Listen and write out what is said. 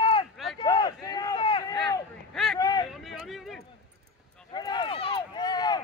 Pick.